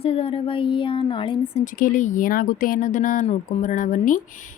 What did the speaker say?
ಧಾರಾವಾಹಿಯ ನಾಳಿನ ಸಂಚಿಕೆಯಲ್ಲಿ ಏನಾಗುತ್ತೆ ಅನ್ನೋದನ್ನು ನೋಡ್ಕೊಂಬರೋಣ ಬನ್ನಿ.